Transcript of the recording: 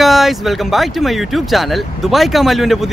Guys, welcome back to my YouTube channel. Dubai കാമല്ലുവിന്റെ പുതിയ